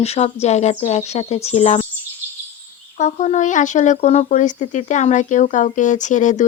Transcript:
সব জায়গাতে একসাথে ছিলাম। কখনোই আসলে কোনো পরিস্থিতিতে আমরা কেউ কাউকে ছেড়ে।